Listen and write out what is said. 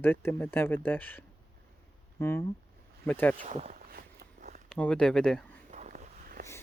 Де ти мене ведеш? М? Батячку. Ну, веди, веди.